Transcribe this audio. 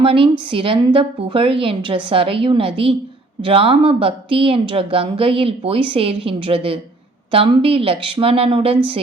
ராமனின் சிறந்த புகழ் என்ற சரயு நதி ராம பக்தி என்ற கங்கையில் போய் சேர்கின்றது. தம்பி லக்ஷ்மணனுடன்.